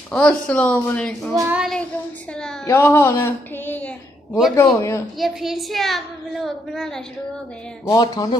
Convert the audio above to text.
अस्सलाम वालेकुम। वालेकुम सलाम। क्या हाल है? ठीक है। गुड हो गया। ये फिर से आप व्लॉग बनाना शुरू हो गए हैं। बहुत ठंड।